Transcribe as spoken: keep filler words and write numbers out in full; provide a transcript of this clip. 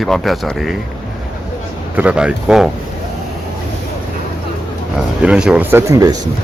암페어짜리 들어가 있고, 아, 이런 식으로 세팅되어 있습니다.